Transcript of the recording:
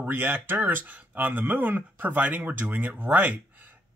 Reactors on the moon, providing we're doing it right.